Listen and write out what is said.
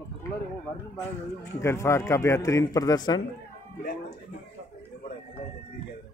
गल्फार का बेहतरीन प्रदर्शन।